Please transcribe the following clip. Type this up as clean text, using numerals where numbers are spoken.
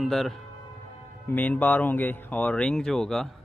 अंदर मेन बार होंगे और रिंग जो होगा।